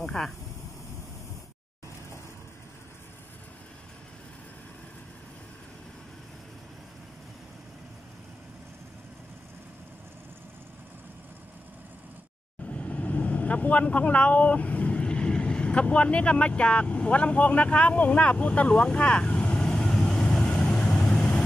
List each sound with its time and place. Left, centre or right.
0.0 s speech: centre
12.6 s vehicle: centre